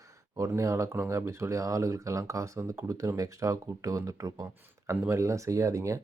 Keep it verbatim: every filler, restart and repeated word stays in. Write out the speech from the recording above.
உடனே அளக்கணுங்க அப்படின்னு சொல்லி ஆளுகளுக்கெல்லாம் காசு வந்து கொடுத்து நம்ம எக்ஸ்ட்ரா கூப்பிட்டு வந்துட்ருப்போம். அந்த மாதிரிலாம் செய்யாதீங்க.